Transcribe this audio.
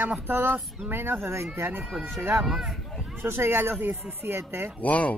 Éramos todos menos de 20 años cuando llegamos. Yo llegué a los 17. Wow.